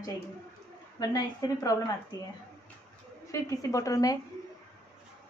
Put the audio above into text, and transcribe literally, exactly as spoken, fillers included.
चाहिए, वरना इससे भी प्रॉब्लम आती है। फिर किसी बोतल में।